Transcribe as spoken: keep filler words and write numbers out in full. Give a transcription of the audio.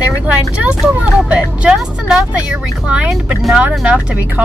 They recline just a little bit, just enough that you're reclined, but not enough to be comfortable.